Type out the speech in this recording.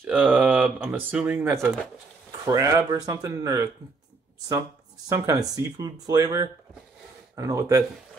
I'm assuming that's a crab or something, or some kind of seafood flavor. I don't know what that.